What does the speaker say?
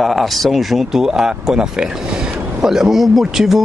Ação junto à Conafer? Olha, o motivo